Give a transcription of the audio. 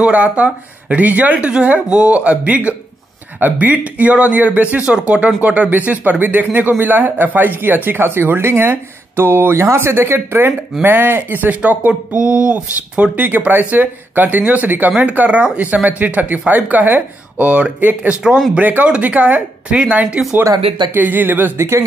हो रहा था। रिजल्ट जो है वो big beat year on year basis और quarter on quarter basis पर भी देखने को मिला है। एफआई की अच्छी खासी होल्डिंग है। तो यहां से देखें ट्रेंड, मैं इस स्टॉक को 240 के प्राइस से कंटिन्यूअस रिकमेंड कर रहा हूं। इस समय 335 का है और एक स्ट्रॉन्ग ब्रेकआउट दिखा है, 390 400 तक के इजी लेवल्स दिखेंगे।